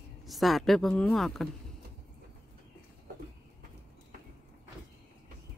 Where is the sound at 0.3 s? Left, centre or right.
Centre.